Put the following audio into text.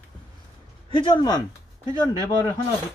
회전 레버를 하나.